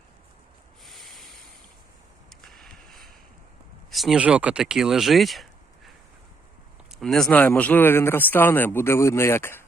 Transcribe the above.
Сніжок отакий лежить. Не знаю, можливо, він розтане, буде видно, як.